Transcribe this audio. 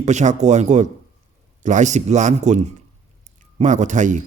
ประชากรก็ หลายสิบล้านคน มากกว่าไทยอีก